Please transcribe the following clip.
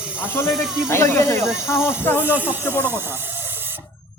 আসলে এটা কি বোঝাইতেছে যে সাহসটা হলো সবচেয়ে বড় কথা।